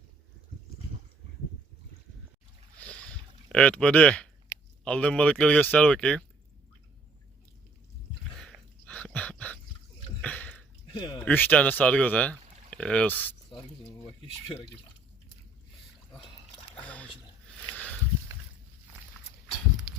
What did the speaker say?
Evet buddy. Aldığım balıkları göster bakayım. 3 tane sargoz ha. Helal olsun. Sargı bak hiçbir hareket. Ah, ayağım acıdı.